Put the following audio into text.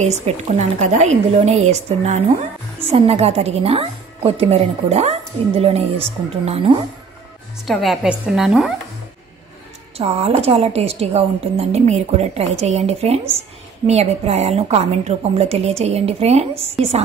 వేసి పెట్టుకున్నాను కదా, ఇందులోనే వేస్తున్నాను. సన్నగా తరిగిన కొత్తిమీరని కూడా ఇందులోనే వేసుకుంటున్నాను. స్టవ్ ఆపేస్తున్నాను. చాలా చాలా టేస్టీగా ఉంటుందండి. మీరు కూడా ట్రై చేయండి ఫ్రెండ్స్. మీ అభిప్రాయాలను కామెంట్ రూపంలో తెలియచేయండి ఫ్రెండ్స్. ఈ